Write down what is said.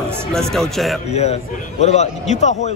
Let's go, champ. Yeah. What about you fought Jorge?